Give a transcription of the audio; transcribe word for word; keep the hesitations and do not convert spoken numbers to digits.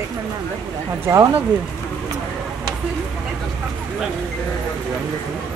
हाँ जाओ ना फिर।